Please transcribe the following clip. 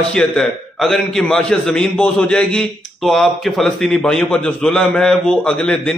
है। अगर इनकी मईशत ज़मीन बोस हो जाएगी तो आपके फ़लस्तीनी भाइयों पर जो जुल्म है वो अगले दिन।